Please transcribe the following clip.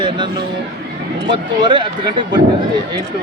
ನಾನು 9:30 10 ಗಂಟೆಗೆ ಬರ್ತೀನಿ. 8.